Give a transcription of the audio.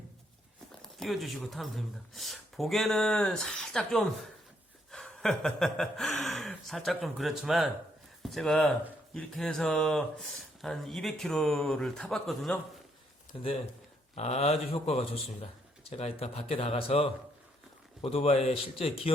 끼워주시고 타면 됩니다. 보기에는 살짝 좀 그렇지만 제가 이렇게 해서 한 200km를 타봤거든요. 근데 아주 효과가 좋습니다. 제가 이따 밖에 나가서 오토바이의 실제 기어.